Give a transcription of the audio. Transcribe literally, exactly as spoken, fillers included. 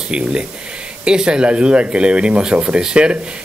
Posible. Esa es la ayuda que le venimos a ofrecer.